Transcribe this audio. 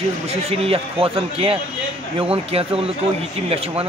بہٕ چھُس نہٕ یَتھ کھوژان کینٛہہ۔ مےٚ ووٚن کینٛژو لُکو یہِ تہِ، مےٚ چھِ وَنان۔